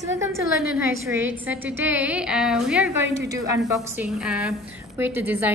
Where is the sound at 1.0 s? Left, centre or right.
Centre.